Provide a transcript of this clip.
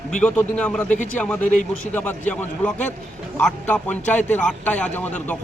বিগত দিনে আমরা দেখেছি আমাদের এই মুর্শিদাবাদ জিয়াগঞ্জ ব্লকের 8টা পঞ্চায়েতের 8টায় আজ আমাদের দখল।